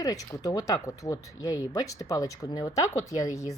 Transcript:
Дірочку, то отак от я її, бачите, паличку не отак от я її.